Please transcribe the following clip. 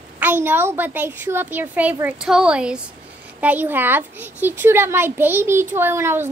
I know, but they chew up your favorite toys that you have. He chewed up my baby toy when I was